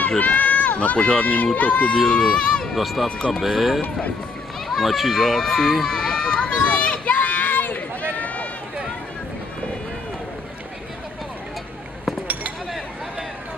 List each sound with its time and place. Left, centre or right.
0.2 s run: left
0.9 s speech: left
1.2 s speech: left
2.0 s speech: centre
2.7 s speech: centre
5.9 s run: centre
6.2 s run: left
7.2 s run: left